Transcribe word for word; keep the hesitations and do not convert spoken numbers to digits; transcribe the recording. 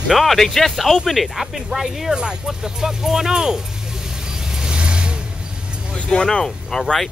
No, they just opened it. I've been right here like, what the fuck going on? What's going on? All right.